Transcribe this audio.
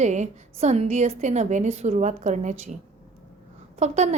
संधी असते नव्याने सुरुवात करण्याची. फक्त.